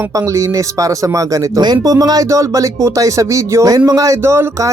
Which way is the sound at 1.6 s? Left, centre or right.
Right.